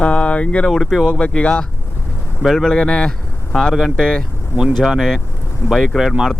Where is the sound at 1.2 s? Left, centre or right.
Centre.